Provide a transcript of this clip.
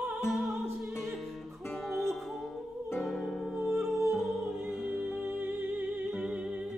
じ心に。